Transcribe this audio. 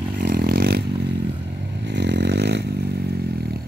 (no speech)